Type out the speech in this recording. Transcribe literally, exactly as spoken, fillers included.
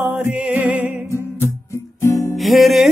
হেরে।